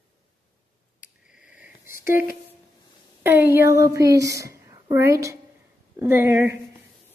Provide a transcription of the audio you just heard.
Stick a yellow piece right there.